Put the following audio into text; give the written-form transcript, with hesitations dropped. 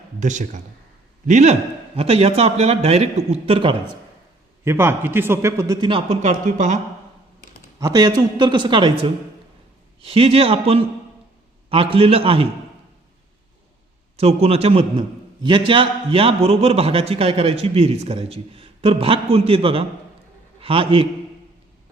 दशक आलं. लिहिलं. आता याचा आपल्याला डायरेक्ट उत्तर काढायचं. हे पहा, किती सोप्या पद्धतीनं आपण काढतोय पहा. आता याचं उत्तर कसं काढायचं? हे जे आपण आखलेलं आहे चौकोनाच्या मधनं, याच्या या बरोबर भागाची काय करायची? बेरीज करायची. तर भाग कोणते आहेत बघा. हा एक.